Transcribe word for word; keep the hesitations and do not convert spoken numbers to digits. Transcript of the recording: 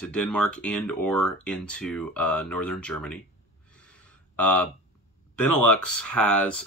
To Denmark and or into uh, northern Germany. Uh, Benelux has